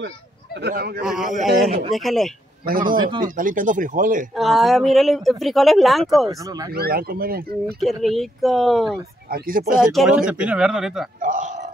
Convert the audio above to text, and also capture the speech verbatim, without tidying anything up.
Ay, a ver, déjale. Está limpiando frijoles. Ay, mire, frijoles blancos. Frijoles blancos, mire. Mm, qué rico. Aquí se puede hacer todo. Se pine verde ahorita.